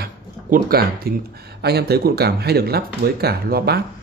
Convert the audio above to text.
Cuộn cảm thì anh em thấy cuộn cảm hay được lắp với cả loa bass.